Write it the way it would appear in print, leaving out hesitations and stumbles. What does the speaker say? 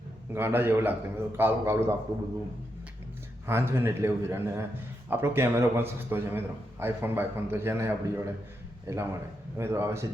ગાંડા જેવું લાગતું મિત્રો, કાળું કાળું લાગતું બધું. હાંજ હોય ને એટલે એવું છે. અને આપણો કેમેરો પણ સસ્તો છે મિત્રો, આઈફોન બાઈફોન તો છે નહીં આપણી જોડે, એટલા માટે મિત્રો આવે છે.